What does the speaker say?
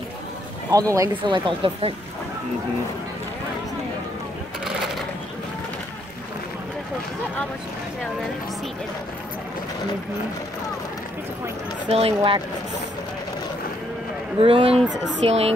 All the legs are like all different. Mm-hmm. She's almost and then her seat isn't. Mm-hmm. Disappointing. Sealing wax. Ruins sealing.